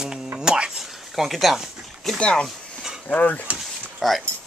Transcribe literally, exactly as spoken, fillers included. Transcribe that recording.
Mwah. Come on, get down. Get down. Erg. All right.